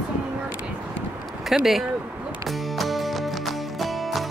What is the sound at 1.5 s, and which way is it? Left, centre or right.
Speech, centre.